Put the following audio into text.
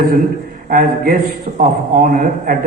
Present as guests of honor at the